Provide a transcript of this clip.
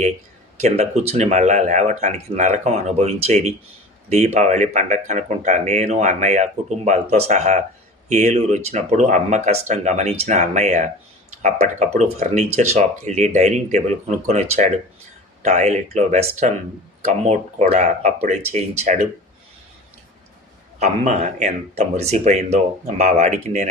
కింద కూర్చుని మళ్ళా లేవటానికి నరకం అనుభవించేది. దీపావళి పండగ అనుకుంటా నేను అన్నయ్య కుటుంబాలతో సహా ఏలూరు వచ్చినప్పుడు అమ్మ కష్టం గమనించిన అన్నయ్య అప్పటికప్పుడు ఫర్నిచర్ షాప్కి వెళ్ళి డైనింగ్ టేబుల్ కొనుక్కొని వచ్చాడు. టాయిలెట్లో వెస్ట్రన్ కమ్మోట్ కూడా అప్పుడే చేయించాడు. అమ్మ ఎంత మురిసిపోయిందో. మా వాడికి నేను.